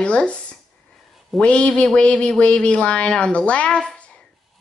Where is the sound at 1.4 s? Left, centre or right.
Left.